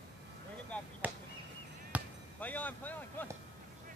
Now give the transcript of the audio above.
Bring it back. Play on, come on.